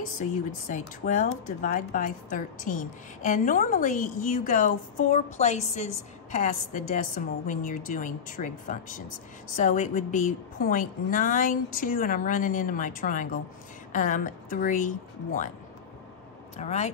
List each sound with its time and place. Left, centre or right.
0.2 s speech: left
16.5 s speech: left